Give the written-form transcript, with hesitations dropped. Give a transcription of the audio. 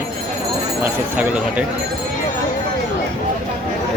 মাছের ছাগলের হাটে।